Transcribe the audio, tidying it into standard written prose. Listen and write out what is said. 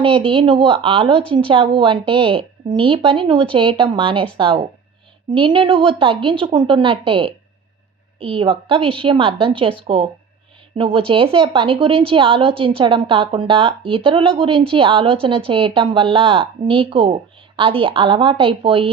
అనేది నువ్వు ఆలోచించావు అంటే నీ పని నువ్వు చేయటం మానేస్తావు. నిన్ను నువ్వు తగ్గించుకుంటున్నట్టే. ఈ ఒక్క విషయం అర్థం చేసుకో. నువ్వు చేసే పని గురించి ఆలోచించడం కాకుండా ఇతరుల గురించి ఆలోచన చేయటం వల్ల నీకు అది అలవాటైపోయి.